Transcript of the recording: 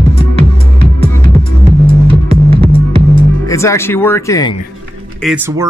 It's actually working. It's working.